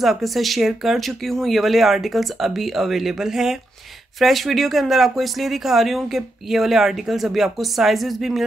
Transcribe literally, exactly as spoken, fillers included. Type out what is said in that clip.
आपके साथ शेयर कर चुकी हूँ। ये वाले आर्टिकल्स अभी अवेलेबल हैं। फ्रेश वीडियो के अंदर आपको इसलिए दिखा रही हूँ कि ये वाले आर्टिकल्स अभी आपको साइजेस भी मिल।